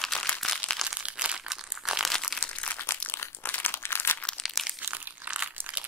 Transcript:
(no speech)